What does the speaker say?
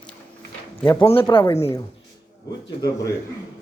Я полное право имею. Будьте добры.